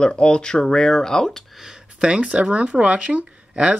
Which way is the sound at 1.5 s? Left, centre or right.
Centre.